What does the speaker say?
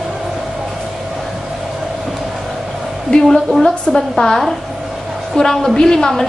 Diulek-ulek sebentar, kurang lebih 5 menit.